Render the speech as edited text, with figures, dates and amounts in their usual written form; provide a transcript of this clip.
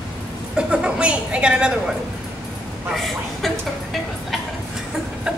Wait, I got another one. What the heck was that?